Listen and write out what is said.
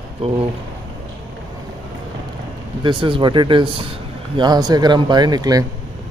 तो this is what it is. यहाँ से अगर हम बाहर निकलें।